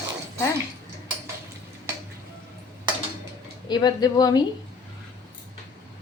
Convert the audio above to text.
হ্যাঁ, এবার দেবো আমি।